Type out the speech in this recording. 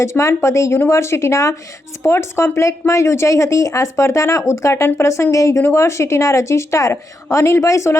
યજમાન પદે યુનિવર્સિટીના સ્પોર્ટ્સ કોમ્પ્લેક્સમાં યોજાઈ હતી. આ સ્પર્ધાના ઉદ્ઘાટન પ્રસંગે યુનિવર્સિટીના રજિસ્ટ્રાર અનિલભાઈ સોલંકી.